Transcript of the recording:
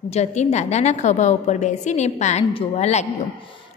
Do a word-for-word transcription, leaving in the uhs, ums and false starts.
જતીન દાદાના ખભા ઉપર બેસીને પાન જોવા લાગ્યો.